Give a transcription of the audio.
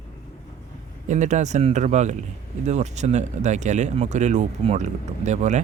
എന്നിട്ട് ആ സെൻറ്റർ ഭാഗമല്ലേ, ഇത് കുറച്ചൊന്ന് ഇതാക്കിയാൽ നമുക്കൊരു ലൂപ്പ് മോഡൽ കിട്ടും. ഇതേപോലെ.